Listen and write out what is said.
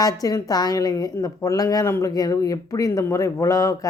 ஆச்சரியம் தாங்கலைங்க. இந்த புடலங்காய் நம்மளுக்கு எப்படி இந்த முறை இவ்வளோ.